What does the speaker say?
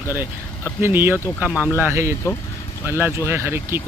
करे। अपनी नीयतों का मामला है ये तो अल्लाह जो है हर एक की।